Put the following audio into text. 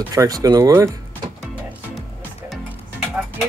The track's going to work. Yeah, sure. I'm just gonna. I've used.